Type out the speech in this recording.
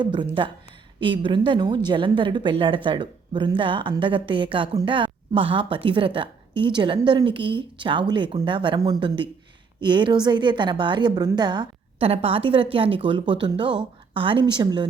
బృంద. ఈ బృందను జలంధరుడు పెళ్లాడతాడు. బృంద అందగత్తయే కాకుండా మహాపతివ్రత. ఈ జలంధరునికి చావు లేకుండా వరం ఉంటుంది. ఏ రోజైతే తన భార్య బృంద తన పాతివ్రత్యాన్ని కోల్పోతుందో ఆ నిమిషంలో.